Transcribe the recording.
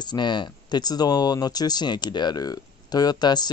ですね、鉄道の中心駅である豊田市。